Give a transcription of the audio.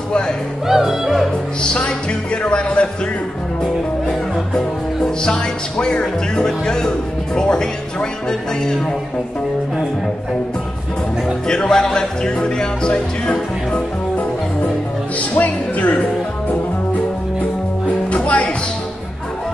Way. Side two, get a right and left through. Side square through and go. Four hands around and then. Get a right and left through with the outside two. Swing through. Twice.